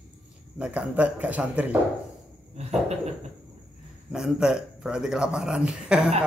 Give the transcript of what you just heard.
Nek gak entek gak santri. Nek entek berarti kelaparan.